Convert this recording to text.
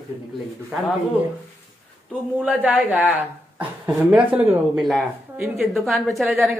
फिर निकलेंगे दुकान बाबू तू मूला जाएगा? मेला चलोगे बाबू? मेला इनके दुकान पे चले जाने।